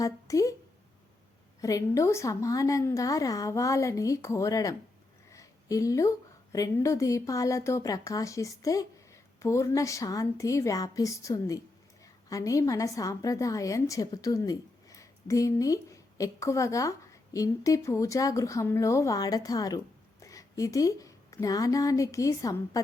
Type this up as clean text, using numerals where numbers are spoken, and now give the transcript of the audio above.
బత్తి రెండూ సమానంగా రావాలని కోరడం. ఇల్లు రెండు దీపాలతో ప్రకాశిస్తే పూర్ణ శాంతి వ్యాపిస్తుంది అని మన సాంప్రదాయం చెబుతుంది. దీన్ని ఎక్కువగా ఇంటి పూజా గృహంలో వాడతారు. ఇది జ్ఞానానికి సంపద.